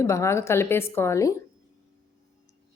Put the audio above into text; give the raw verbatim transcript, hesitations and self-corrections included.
బాగా కలిపేసుకోవాలి.